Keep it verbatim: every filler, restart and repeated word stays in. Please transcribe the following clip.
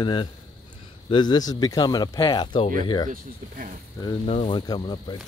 And uh, this, this is becoming a path over here. Yep, This is the path. There's another one coming up right